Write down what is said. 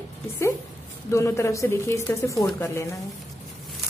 इसे दोनों तरफ से देखिए इस तरह से फोल्ड कर लेना है।